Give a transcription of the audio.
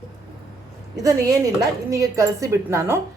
ಇದನ್ನು ಏನಿಲ್ಲ, ಇನ್ನೀಗ ಕಲಸಿಬಿಟ್ಟು ನಾನು.